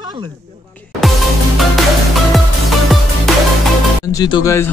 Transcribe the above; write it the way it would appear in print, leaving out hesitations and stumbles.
जी तो गाइस।